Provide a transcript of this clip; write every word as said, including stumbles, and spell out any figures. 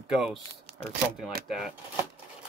Ghost or something like that.